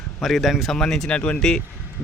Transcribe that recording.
మరి దానికి సంబంధించినటువంటి.